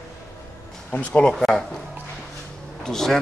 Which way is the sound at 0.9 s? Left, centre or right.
Centre.